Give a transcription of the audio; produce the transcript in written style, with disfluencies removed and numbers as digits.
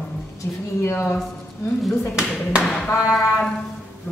Chiflidos, luces que se prenden y apagan.